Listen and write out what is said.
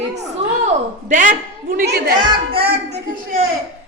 দেখ বুনিকে দেখ। দেখ দেখ দেখে সে।